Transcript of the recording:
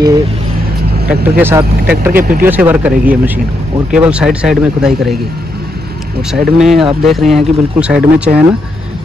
ये ट्रैक्टर के साथ, ट्रैक्टर के पीटीओ से वर्क करेगी ये मशीन और केवल साइड साइड में खुदाई करेगी। और साइड में आप देख रहे हैं कि बिल्कुल साइड में चैन।